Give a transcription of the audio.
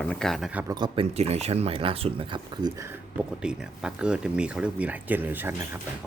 อากาศนะครับ แล้วก็เป็น generation ใหม่ล่าสุดนะครับ คือปกติเนี่ย Parker จะมีเขาเรียกมีหลาย generation นะครับแต่เขา